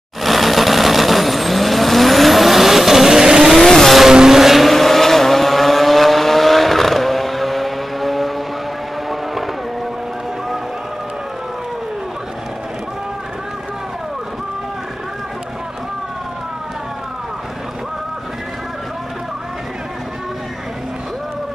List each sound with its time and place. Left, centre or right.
0.2 s vehicle: centre
3.6 s vehicle: centre
4.1 s vehicle: right
4.4 s vehicle: centre
4.6 s vehicle: centre